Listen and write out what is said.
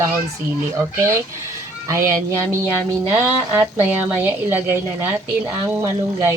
Dahon sili, okay? Ayan, yummy yummy na. At maya-maya ilagay na natin ang malunggay.